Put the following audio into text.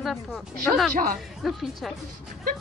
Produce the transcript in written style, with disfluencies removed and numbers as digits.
Ciocia! Do picia.